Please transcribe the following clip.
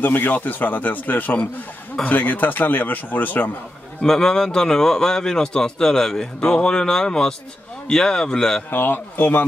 De är gratis för alla Teslor som så länge Teslan lever så får du ström. Men vänta nu, var är vi någonstans? Där är vi. Då har du närmast Gävle. Ja, om man